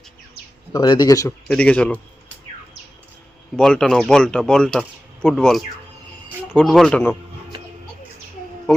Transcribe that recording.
এবার এদিকে এসো, এদিকে চলো। বলটা নাও, বলটা, বলটা, ফুটবল, ফুটবলটা নাও।